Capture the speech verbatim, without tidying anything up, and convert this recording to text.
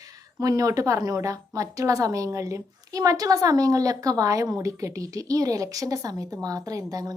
മുന്നോട്ട് പറഞ്ഞുകൂടാ? മറ്റുള്ള സമയങ്ങളിലും ഈ മറ്റുള്ള സമയങ്ങളിലൊക്കെ വായ മൂടിക്കെട്ടിയിട്ട് ഈ ഒരു ഇലക്ഷന്റെ സമയത്ത് മാത്രം എന്താ?